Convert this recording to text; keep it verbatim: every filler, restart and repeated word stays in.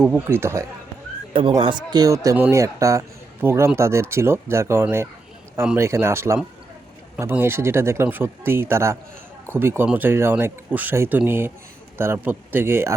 উপকৃত হয়। এবং আজকেও তেমনই একটা প্রোগ্রাম তাদের ছিল, যার কারণে আমরা এখানে আসলাম এবং এসে যেটা দেখলাম, সত্যিই তারা খুবই, কর্মচারীরা অনেক উৎসাহিত নিয়ে তারা প্রত্যেকে।